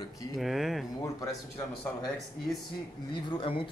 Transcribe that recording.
Aqui, do Moro, parece um Tiranossauro Rex. E esse livro é muito